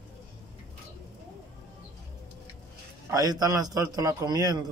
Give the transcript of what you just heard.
Ahí están las tórtolas comiendo.